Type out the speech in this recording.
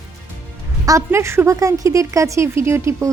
আপনার শুভাকাঙ্ক্ষীদের কাছে ভিডিওটি।